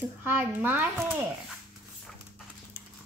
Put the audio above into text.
To hide my hair.